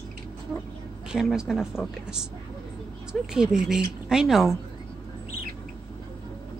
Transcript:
Oh, camera's gonna focus. It's okay, baby. I know.